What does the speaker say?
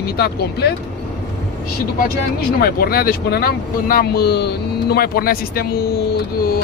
Limitat complet și după aceea nici nu mai pornea, deci până nu mai pornea sistemul.